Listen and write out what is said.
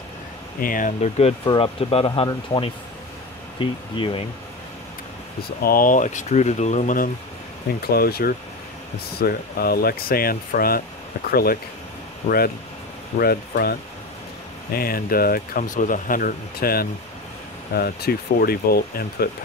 And they're good for up to about 120 feet viewing. This is all extruded aluminum enclosure. This is a Lexan front, acrylic, red front, and comes with 110 240 volt input.